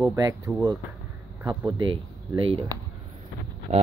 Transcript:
Go back to work couple day later.